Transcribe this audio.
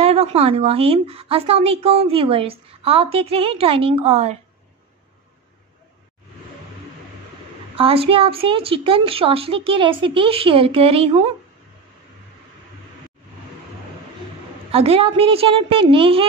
बिस्मिल्लाहिर्रहमानिर्रहीम। अस्सलाम वालेकुम व्यूअर्स, आप देख रहे हैं डाइनिंग और आज मैं आपसे चिकन शाशलिक की रेसिपी शेयर कर रही हूँ। अगर आप मेरे चैनल पर नए हैं।